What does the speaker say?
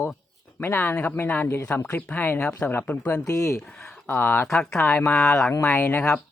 ไม่นานนะครับ ไม่นานเดี๋ยวจะทำคลิปให้นะครับสำหรับเพื่อนๆที่ ทักทายมาหลังไมค์นะครับ